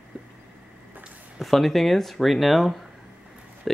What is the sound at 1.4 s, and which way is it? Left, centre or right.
Speech, centre.